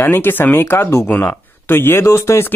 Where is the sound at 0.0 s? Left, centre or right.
Left.